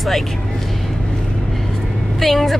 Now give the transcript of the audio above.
Like things.